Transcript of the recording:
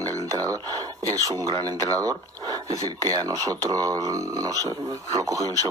El entrenador es un gran entrenador, es decir, que a nosotros nos lo cogió en